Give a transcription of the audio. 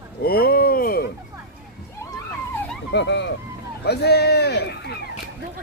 오! 만세!